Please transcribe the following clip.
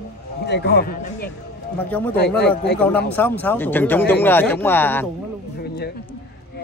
Mà trong cái tuồng đó là cũng câu 5, 6, 6 tuổi. Chừng chúng anh.